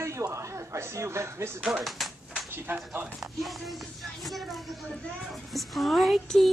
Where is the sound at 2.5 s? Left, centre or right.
Right.